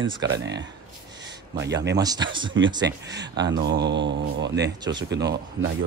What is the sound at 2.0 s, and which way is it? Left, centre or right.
Speech, centre.